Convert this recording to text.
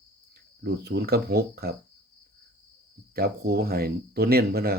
หลุด0กับ6ครับ จับคู่มาให้ตัวเน้นเพิ่นนะ